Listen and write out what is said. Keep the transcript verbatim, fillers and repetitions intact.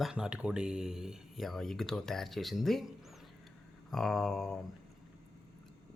నాటుకోడి ఎగ్గుతో తయారు చేసింది. ఆ,